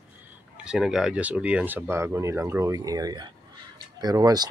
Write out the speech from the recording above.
Kasi nag-a-adjust uli yan sa bago nilang growing area. Pero once